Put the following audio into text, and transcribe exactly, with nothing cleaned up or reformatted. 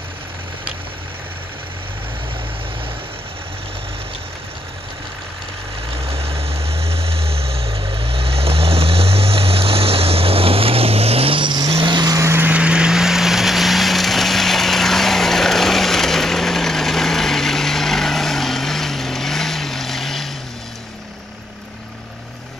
(no speech)